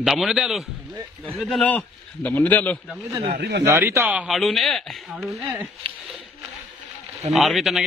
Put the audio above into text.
Damon-edetlo. Damon-edetlo. Damon-edetlo. Damon-edetlo. Gari ta arlun e. Arlun e. Arve ta nang.